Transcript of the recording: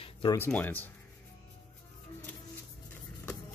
Throw in some lands.